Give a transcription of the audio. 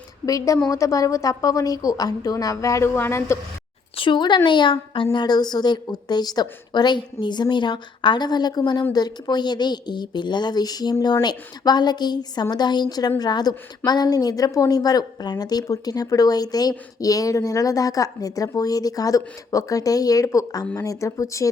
బిడ్డ మోత బరువు తప్పవు నీకు అంటూ నవ్వాడు అనంత్. చూడన్నయ్యా అన్నాడు సుధీర్ ఉత్తేజతో. ఒరేయ్ నిజమేరా, ఆడవాళ్లకు మనం దొరికిపోయేది ఈ పిల్లల విషయంలోనే. వాళ్ళకి సముదాయించడం రాదు, మనల్ని నిద్రపోనివ్వరు. ప్రణతి పుట్టినప్పుడు అయితే 7 నెలల దాకా నిద్రపోయేది కాదు, ఒక్కటే ఏడుపు, అమ్మ నిద్రపుచ్చేది.